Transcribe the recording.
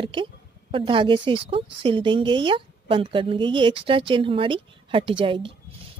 करके और धागे से इसको सिल देंगे या बंद कर देंगे। ये एक्स्ट्रा चेन हमारी हट जाएगी।